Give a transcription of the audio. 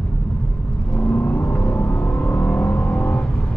(no speech)